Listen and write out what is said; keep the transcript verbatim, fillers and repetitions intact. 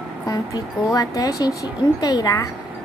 Com o picô até a gente inteirar.